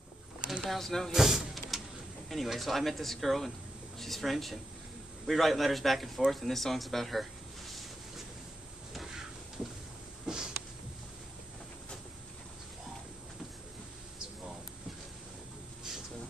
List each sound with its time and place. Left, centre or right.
0.7 s speech: centre
1.1 s vehicle: centre
2.2 s speech: centre
10.2 s a sound: right